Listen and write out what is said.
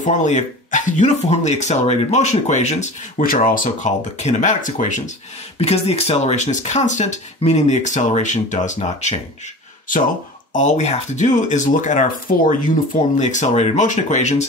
Uniformly accelerated motion equations, which are also called the kinematics equations, because the acceleration is constant, meaning the acceleration does not change. So all we have to do is look at our four uniformly accelerated motion equations.